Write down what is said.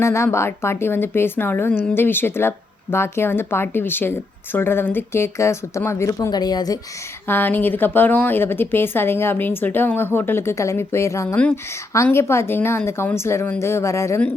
தான் பாட்டி வந்து பேசினாலும் இந்த விஷயத்தில் பாக்கியா வந்து பாட்டி விஷயம் சொல்கிறத வந்து கேட்க சுத்தமாக விருப்பம் கிடையாது. நீங்கள் இதுக்கப்புறம் இதை பற்றி பேசாதீங்க அப்படின்னு சொல்லிட்டு அவங்க ஹோட்டலுக்கு கிளம்பி போயிடுறாங்க. அங்கே பார்த்தீங்கன்னா அந்த கவுன்சிலர் வந்து வராரு.